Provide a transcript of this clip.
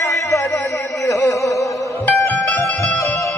गरीब हो।